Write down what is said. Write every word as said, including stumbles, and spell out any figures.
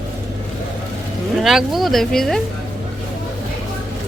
রাখবো কোথায় ফ্রিজে?